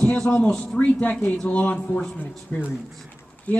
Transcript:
Has almost 3 decades of law enforcement experience. He